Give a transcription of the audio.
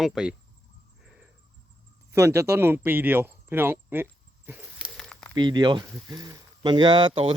2 ปี ส่วนเจ้าต้นนูนปีเดียว พี่น้องนี่ ปีเดียว มันก็โต